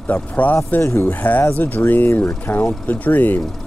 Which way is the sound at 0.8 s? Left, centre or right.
Left.